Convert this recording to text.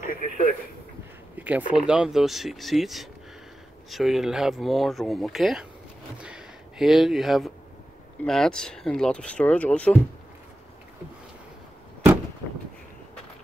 You can fold down those seats so you'll have more room. Okay, here you have mats and a lot of storage also.